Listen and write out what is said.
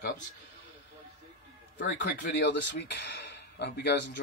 Cubs. Very quick video this week. I hope you guys enjoy.